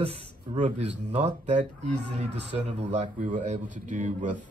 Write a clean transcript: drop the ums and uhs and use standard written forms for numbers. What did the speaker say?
This rib is not that easily discernible like we were able to do with